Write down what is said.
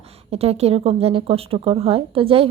এটা কীরকম জানি কষ্টকর হয়। তো যাই।